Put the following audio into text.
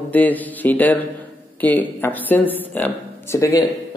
মধ্যে সেইটারকে অ্যাবসেন্স, সেটাকে।